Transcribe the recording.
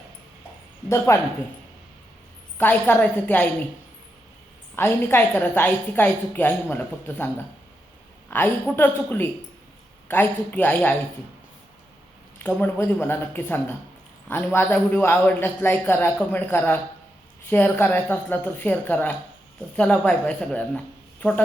दर पाणी पे. काय करायचं ते आईने? आईने काय करायचं? आईची काय चुकी आहे मला फक्त सांगा. आई कुठं चुकली? काय चुकी आहे आईची? कमेंटमध्ये मला नक्की सांगा. आणि माझा व्हिडिओ आवडल्यास लाईक करा, कमेंट करा, शेअर करायचा असला तर शेअर करा. तर चला, बाय बाय सगळ्यांना. छोटा.